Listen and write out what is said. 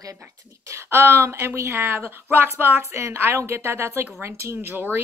Okay, back to me. And we have Rocksbox, and I don't get that. That's like renting jewelry.